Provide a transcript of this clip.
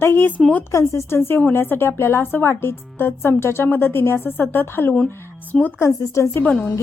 तर ही smooth consistency होण्यासाठी आपल्याला असं वाटीत चमच्याच्या मदतीने असं सतत हलवून स्मूथ कन्सिस्टन्सी बनवून.